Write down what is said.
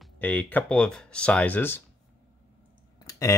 A couple of sizes.